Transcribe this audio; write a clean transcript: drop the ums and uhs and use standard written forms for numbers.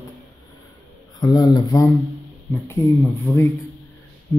חלל לבן, נקי, מבריק.